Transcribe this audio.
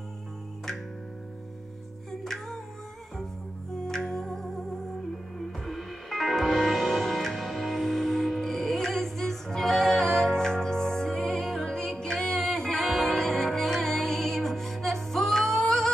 And no one ever will. Is this just a silly game that fools?